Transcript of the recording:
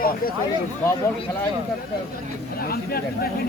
বল খেলা হয়েছে।